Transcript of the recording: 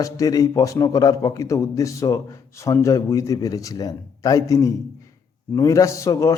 এই প্রশ্ন করার প্রকৃত উদ্দেশ্য সঞ্জয় বুঝতে পেরেছিলেন। তাই তিনি নৈরাশ্যগ্রস্ত।